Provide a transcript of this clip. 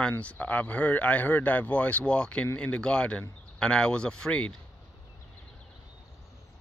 I heard thy voice walking in the garden, and I was afraid.